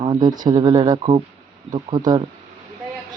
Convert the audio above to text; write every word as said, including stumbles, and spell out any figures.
আমাদের ছেলেপেলেরা খুব দক্ষতার।